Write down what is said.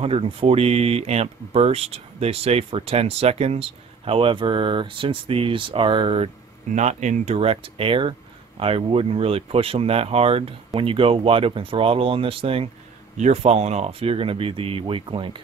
140 amp burst, they say, for 10 seconds. However, since these are not in direct air, I wouldn't really push them that hard. When you go wide open throttle on this thing, you're falling off. You're going to be the weak link.